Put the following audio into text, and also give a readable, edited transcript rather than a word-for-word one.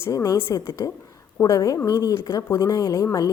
நெய் சேர்த்துட்டு கூடவே மீதி இருக்கிற புதினா இலையும் மல்லி.